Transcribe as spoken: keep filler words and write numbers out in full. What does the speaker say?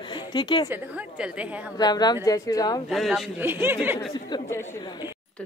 ठीक है, चलो चलते हैं हम। राम राम, जय श्री राम। जय श्री राम। जय श्री राम। तो।